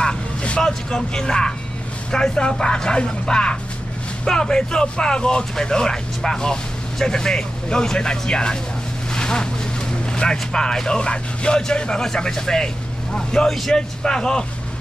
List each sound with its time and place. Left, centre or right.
0.0 s vehicle: centre
2.0 s speech: centre
9.1 s vehicle: centre
10.1 s speech: centre